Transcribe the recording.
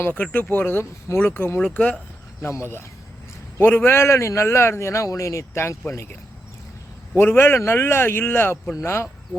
நம்ம கெட்டு போகிறதும் முழுக்க முழுக்க நம்ம தான். ஒரு வேளை நீ நல்லா இருந்தீங்கன்னா உன்னை நீ thank பண்ணிக்க. ஒரு வேளை நல்லா இல்லை அப்படின்னா.